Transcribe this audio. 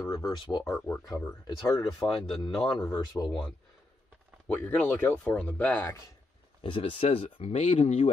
The reversible artwork cover. It's harder to find the non-reversible one. What you're going to look out for on the back is if it says made in